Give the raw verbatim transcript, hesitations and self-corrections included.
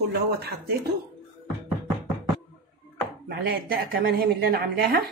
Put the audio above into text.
اللي هو اتحطيته، معلقه دقه كمان هي من اللي أنا عاملاها.